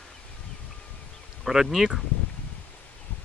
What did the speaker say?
Родник.